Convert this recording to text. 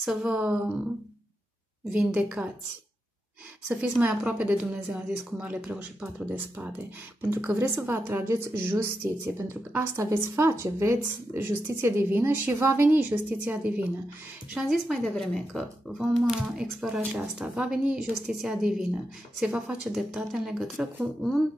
Să vă vindecați. Să fiți mai aproape de Dumnezeu, am zis cu Marele Preot și patru de spade. Pentru că vreți să vă atrageți justiție, pentru că asta veți face, vreți justiție divină și va veni justiția divină. Și am zis mai devreme că vom explora și asta. Va veni justiția divină. Se va face dreptate în legătură cu un